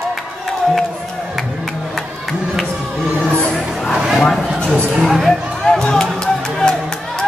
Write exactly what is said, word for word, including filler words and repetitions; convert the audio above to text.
Anderson Correia, Lucas Medeiros, Mike Chastain, Juan Guilherme.